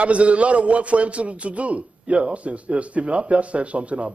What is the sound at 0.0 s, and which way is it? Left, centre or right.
Speech, right.